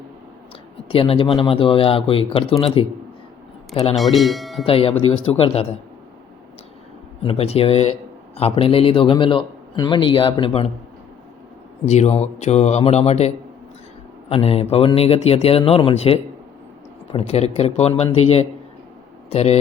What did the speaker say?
અત્યારના જમાનામાં તો હવે આ કોઈ કરતું નથી. પહેલાંના વડીલ હતા એ આ બધી વસ્તુ કરતા હતા. અને પછી હવે આપણે લઈ લીધો ગમેલો અને મંડી ગયા આપણે પણ જીરું જો અમળવા માટે. અને પવનની ગતિ અત્યારે નોર્મલ છે, પણ ક્યારેક ક્યારેક પવન બંધ થઈ જાય ત્યારે.